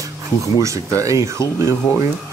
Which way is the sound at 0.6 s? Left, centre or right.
Right.